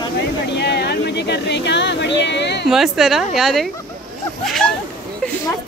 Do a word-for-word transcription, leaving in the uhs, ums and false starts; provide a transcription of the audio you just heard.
बढ़िया है यार, मजे कर रहे हैं क्या, बढ़िया है, मस्त है ना यार। देख।